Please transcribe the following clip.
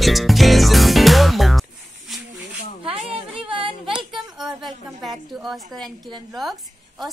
Hi everyone, welcome और welcome back to Oscar and Kiran vlogs.